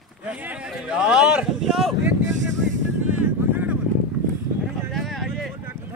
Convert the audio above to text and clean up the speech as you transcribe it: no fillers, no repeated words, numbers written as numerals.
यार।